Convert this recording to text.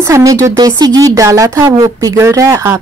हमने जो देसी घी डाला था वो पिघल रहा है, आप।